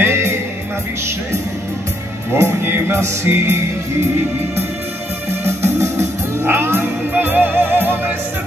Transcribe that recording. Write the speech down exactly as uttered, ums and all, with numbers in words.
Nema više o njima siti. A u mome.